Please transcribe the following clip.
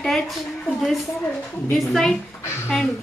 Attach this side and.